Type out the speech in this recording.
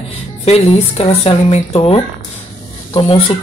Feliz que ela se alimentou. Tomou um suco.